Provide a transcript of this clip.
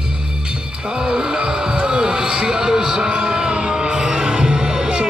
Oh no! It's the other side. So